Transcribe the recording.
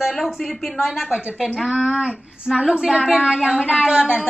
แต่ลูกศิลปินน้อยนักกว่าจะเป็น ใช่นะ ลูกดารายังไม่ได้เลย